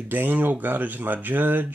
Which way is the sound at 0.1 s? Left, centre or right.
Right.